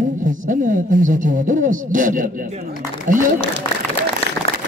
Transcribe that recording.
ፈጸመ እንዘ ቴዎድሮስ ደም። አየህ።